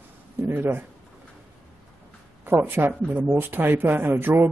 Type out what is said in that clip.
You need a collet chuck with a Morse taper and a draw.